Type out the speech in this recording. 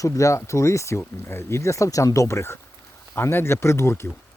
Для туристів і для славчан добрих, а не для придурків.